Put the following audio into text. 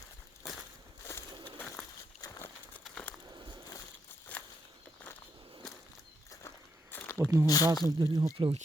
Одного разу до нього прилетів.